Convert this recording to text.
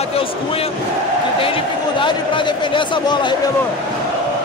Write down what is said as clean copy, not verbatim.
Matheus Cunha, que tem dificuldade para defender essa bola, Rebelou.